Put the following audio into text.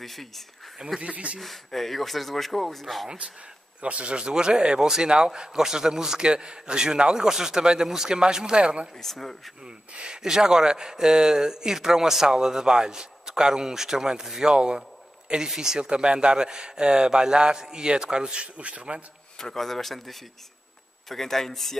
Difícil. É muito difícil. É, e gostas das duas coisas. Pronto. Gostas das duas, é bom sinal. Gostas da música regional e gostas também da música mais moderna. Isso mesmo. Já agora, ir para uma sala de baile, tocar um instrumento de viola, é difícil também andar a bailar e a tocar o instrumento? Por acaso é bastante difícil. Para quem está a iniciar.